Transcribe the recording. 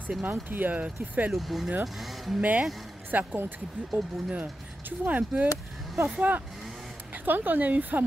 Qui fait le bonheur, mais ça contribue au bonheur. Tu vois un peu, parfois, quand on est une femme